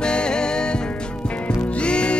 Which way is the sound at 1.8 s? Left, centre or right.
Left.